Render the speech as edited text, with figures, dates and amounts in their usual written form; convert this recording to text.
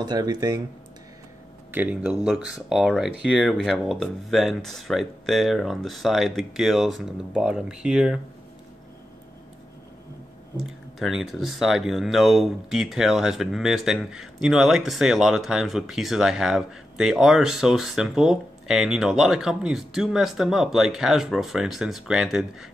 To everything. Getting the looks all right here. We have all the vents right there on the side, the gills, and on the bottom here. Turning it to the side, you know, no detail has been missed. And, you know, I like to say a lot of times with pieces I have, they are so simple. And, you know, a lot of companies do mess them up, like Hasbro, for instance. Granted,